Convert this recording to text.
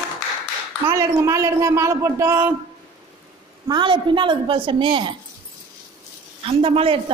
மாலை எடுங்க, மாலை எடுங்க, மாலை போட்டோம். மாலை பின்னால் இருக்கு பாரு சாமி, அந்த மாலை எடுத்து.